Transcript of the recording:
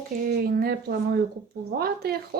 Поки не планую купувати.